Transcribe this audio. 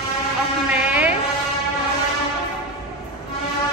Of May.